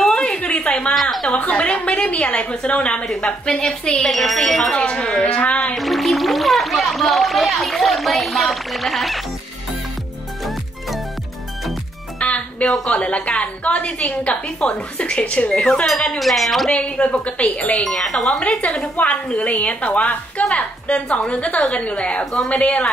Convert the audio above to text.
ยคือดีใจมาก แต่ว่าคือไม่ได้มีอะไร personal นะหมายถึงแบบ เป็น FC เป็น FC เขาเฉยๆใช่ เมื่อกี้ไม่อยากบอกปุ๊บนี่คือไม่หยุดเลยนะคะ อ่ะเบลก่อนเลยละกัน ก็จริงๆกับพี่ฝนรู้สึกเฉยๆเจอกันอยู่แล้วในโดยปกติอะไรอย่างเงี้ย แต่ว่าไม่ได้เจอกันทุกวันหรืออะไรเงี้ย แต่ว่าก็แบบเดือนสองเดือนก็เจอกันอยู่แล้ว ก็ไม่ได้อะไร